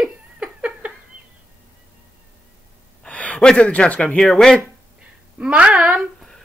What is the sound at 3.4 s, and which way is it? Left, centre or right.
Speech, centre.